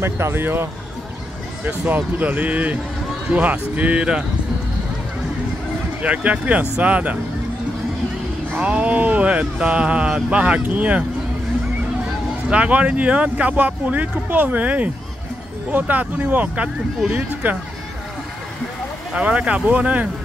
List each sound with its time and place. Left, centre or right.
0.0 s speech: right
1.6 s speech: right
6.0 s speech: right
8.5 s speech: right
12.4 s speech: right
19.1 s speech: right